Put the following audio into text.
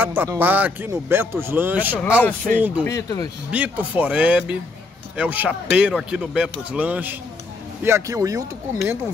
Vatapá aqui no Beto's Lanche, ao fundo Bito Foreb, é o chapeiro aqui do Beto's Lanche. E aqui o Hilton comendo um